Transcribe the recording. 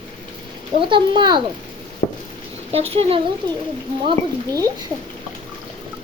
Його там мало. Якщо налити його, мабуть, більше.